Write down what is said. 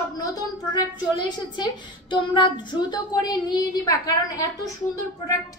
নতুন প্রোডাক্ট চলে এসেছে, তোমরা দ্রুত করে নিয়ে নিবা, কারণ এত সুন্দর প্রোডাক্ট।